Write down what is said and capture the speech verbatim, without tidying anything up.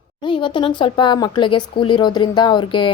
ಇವತ್ತು ನಂಗೆ ಸ್ವಲ್ಪ ಮಕ್ಕಳಿಗೆ ಸ್ಕೂಲ್ ಇರೋದ್ರಿಂದ ಅವ್ರಿಗೆ.